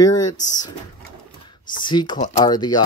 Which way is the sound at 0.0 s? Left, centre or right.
Centre.